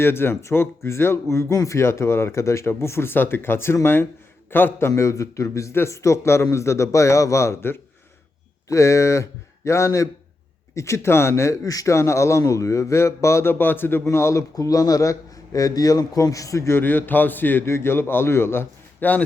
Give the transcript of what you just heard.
Diyeceğim. Çok güzel uygun fiyatı var arkadaşlar. Bu fırsatı kaçırmayın. Kart da mevcuttur bizde. Stoklarımızda da bayağı vardır. Yani iki tane, üç tane alan oluyor ve bağda bahçede bunu alıp kullanarak diyelim komşusu görüyor, tavsiye ediyor, gelip alıyorlar. Yani.